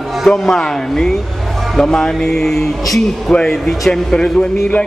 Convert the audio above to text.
Domani 5 dicembre 2000.